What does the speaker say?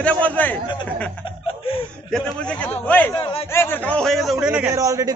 খেতে বসবে, খেতে বসে খেতে। ওই এই তোর খাওয়া হয়ে গেছে, উঠে না কেন? অলরেডি।